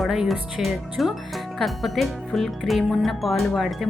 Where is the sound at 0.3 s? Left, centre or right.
Centre.